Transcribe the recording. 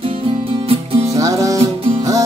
사랑.